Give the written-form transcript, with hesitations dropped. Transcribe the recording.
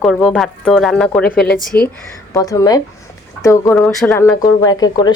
করব। ভাত তো রান্না করে ফেলেছি প্রথমে, তো গরু মাংস রান্না করবো এক এক করে।